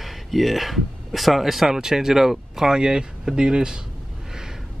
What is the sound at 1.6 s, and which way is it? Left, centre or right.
Speech, centre.